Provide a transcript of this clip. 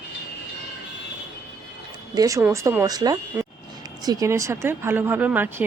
দিয়ে সমস্ত মশলা চিকেনের সাথে ভালোভাবে মাখিয়ে।